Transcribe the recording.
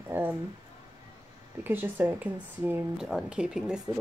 Because you're so consumed on keeping this little